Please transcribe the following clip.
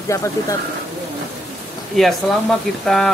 Dapat kita. Ya, selama kita